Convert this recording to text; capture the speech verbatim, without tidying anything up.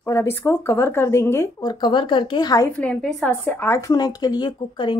और अब इसको कवर कर देंगे और कवर करके हाई फ्लेम पे सात से आठ मिनट के लिए कुक करेंगे।